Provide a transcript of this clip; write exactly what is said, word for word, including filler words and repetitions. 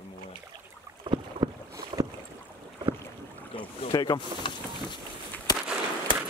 Take him.